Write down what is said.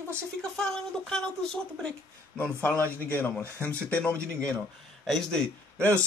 Você fica falando do canal dos outros, Break. Não, não falo nada de ninguém não, mano. Eu não citei nome de ninguém, não. É isso daí. Galera,